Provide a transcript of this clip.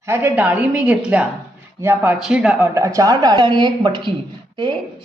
ह्या ज्या डाळी मी घेतल्या, या पाचही चार डाळी आणि एक मटकी, ते.